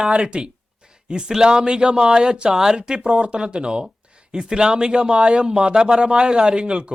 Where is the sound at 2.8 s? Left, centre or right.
Right.